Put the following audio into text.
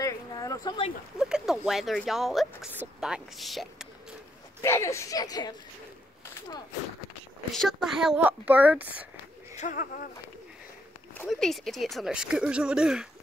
39 or something. Look at the weather, y'all. It looks so bag shit. Bag of shit. Shut the hell up, birds. Look at these idiots on their scooters over there.